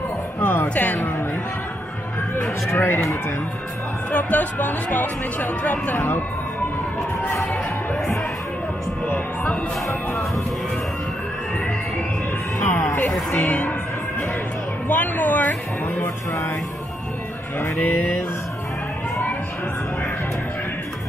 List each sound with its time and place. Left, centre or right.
0.4 s music: left
2.7 s a sound: left
4.1 s speech: left
5.9 s a sound: left
9.0 s music: left
9.8 s music: left
13.4 s speech: left
14.9 s speech: left
17.7 s a sound: left